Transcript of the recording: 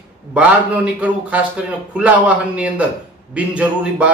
બહાર ન નીકળવું, ખાસ કરીને ખુલ્લા વાહનની અંદર બિનજરૂરી બહાર.